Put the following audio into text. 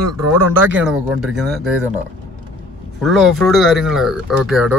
Road ഉണ്ടാക്കിയാണ് പോയിക്കൊണ്ടിരിക്കുന്നത്. ദേ ഇതുണ്ടോ, full off road കാര്യങ്ങളൊക്കെ കേട്ടോ.